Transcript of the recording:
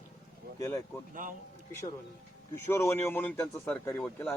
केलाय कोण? किशोर वणवे. किशोर वनिव म्हणून त्यांचा सरकारी वकील आहे.